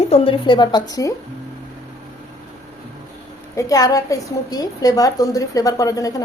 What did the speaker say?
Tandoori flavour পাচ্ছি। একে আরও একটা smoky flavour, tandoori flavour করার জন্য এখানে।